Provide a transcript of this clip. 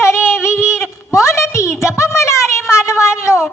झरे विहीर बोलती जपमला रे मानवांनो.